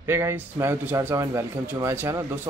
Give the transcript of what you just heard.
Hey guys, मैं हूं Tushar Chauhan, welcome to my channel. दोस्तों।